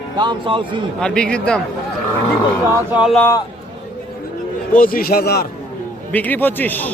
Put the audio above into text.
দাম চাওছি। আর বিক্রির দাম? চালা 25,000। বিক্রি 25।